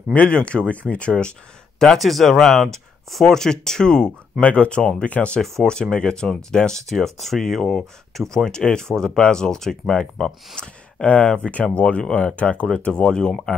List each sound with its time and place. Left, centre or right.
0.1 s speech: left
2.0 s speech: centre
4.4 s speech: left
5.4 s speech: centre
6.9 s speech: centre
8.5 s speech: left
11.1 s speech: left
12.9 s speech: centre